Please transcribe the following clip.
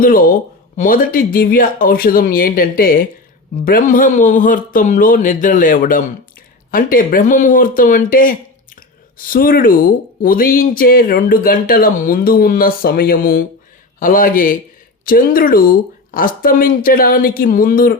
అందులో మొదటి దివ్య ఔషధం ఏంటంటే బ్రహ్మ ముహూర్తంలో నిద్ర లేవడం. అంటే బ్రహ్మ ముహూర్తం అంటే సూర్యుడు ఉదయించే 2 గంటల ముందు ఉన్న సమయము, అలాగే చంద్రుడు అస్తమించడానికి ముందు.